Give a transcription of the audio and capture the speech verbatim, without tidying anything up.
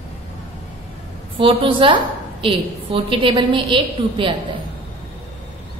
Four two ज़ा eight, four के table में एट टू पे आता है।